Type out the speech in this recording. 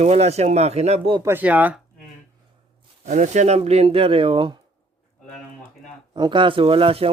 Wala siyang makina. Buo pa siya. Ano siya ng blender eh, oh. Wala nang makina. Ang kaso, wala siyang